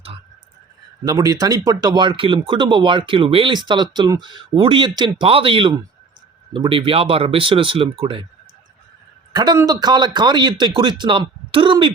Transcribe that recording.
தான். நம்முடைய தனிப்பட்ட வாழ்க்கையிலும், குடும்ப வாழ்க்கையிலும், வேலை ஸ்தலத்திலும், ஊழியத்தின் பாதையிலும், நம்முடைய வியாபார பிசினஸிலும் கூட கடந்த கால காரியத்தை குறித்து நாம் திரும்பி